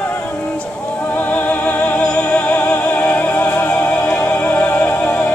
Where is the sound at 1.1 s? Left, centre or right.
Left.